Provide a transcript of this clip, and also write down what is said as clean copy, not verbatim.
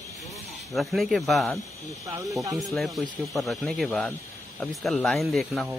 रखने के बाद कोपिंग स्लैब को इसके ऊपर रखने के बाद अब इसका लाइन देखना हो।